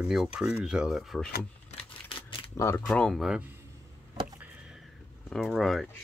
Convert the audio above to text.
Oneil Cruz out of that first one. Not a chrome though. All right,